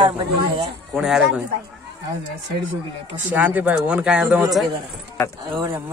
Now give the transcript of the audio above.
कोण यार कोण? शांति बाई, ओन काय अर्थ होता?